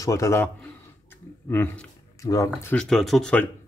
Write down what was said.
Volt ez a füstölt cucc, hogy.